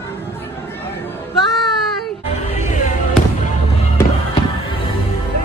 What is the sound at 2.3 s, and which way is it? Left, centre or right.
Music, left.